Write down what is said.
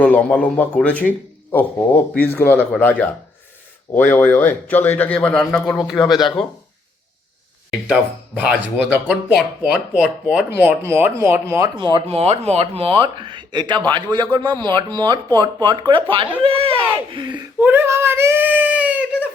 লম্বা লম্বা করেছি। ওহো, পিসগুলো দেখো রাজা। ওয়ে ওয়ে ওয়ে, চলো এটাকে এবার রান্না করবো কিভাবে দেখো। এটা ভাজবো তখন পট পট পট পট মট মট মট মট মট মট মট মট। এটা ভাজবো যখন মা মট মট পট পট করে ফাটবে। ওরে বাবা রে, এটা তো।